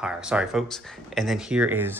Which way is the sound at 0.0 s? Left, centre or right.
Centre.